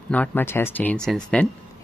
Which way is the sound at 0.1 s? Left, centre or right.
Centre.